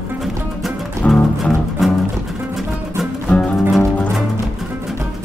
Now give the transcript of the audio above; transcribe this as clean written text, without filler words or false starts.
(no speech)